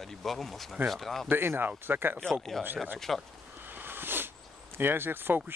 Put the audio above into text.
Naar die boom of naar de straat. De inhoud, daar focussen we ons steeds op. Exact. En jij zegt focus.